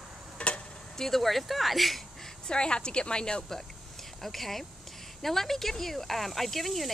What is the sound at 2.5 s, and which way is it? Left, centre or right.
Speech, left.